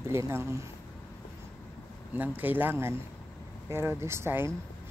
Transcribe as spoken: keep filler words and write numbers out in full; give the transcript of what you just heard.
Bili ng ng kailangan. Pero this time,